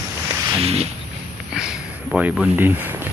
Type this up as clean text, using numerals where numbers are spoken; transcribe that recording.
อันนี้ปล่อยบนดิน